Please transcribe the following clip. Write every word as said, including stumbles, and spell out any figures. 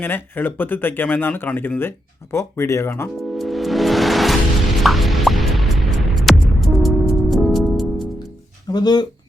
എങ്ങനെ എളുപ്പത്തിൽ തയ്ക്കാമെന്നാണ് കാണിക്കുന്നത്. അപ്പോൾ വീഡിയോ കാണാം. അപ്പോൾ ഇത്.